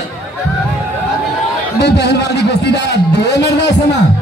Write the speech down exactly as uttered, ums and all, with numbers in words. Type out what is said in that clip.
पहलवान की कुश्ती का दो मिनट का समा।